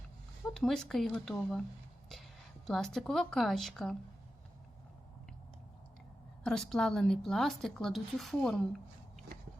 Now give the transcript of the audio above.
От миска і готова. Пластикова качка. Розплавлений пластик кладуть у форму.